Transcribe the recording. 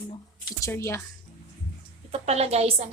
Chichirya. Ito pala guys, ang